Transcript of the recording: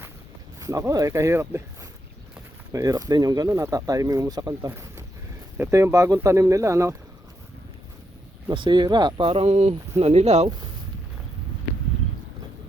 Nako, eh, kahirap din. Mahirap din yung gano'n, natatiming mo sa kanta. Ito yung bagong tanim nila, no? Nasira, parang nanilaw.